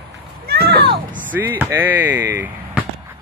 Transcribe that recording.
No! CA.